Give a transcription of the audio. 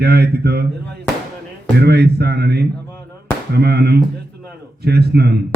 నిజాయితీతో నిర్వహిస్తానని ప్రమాణం చేస్తున్నాను.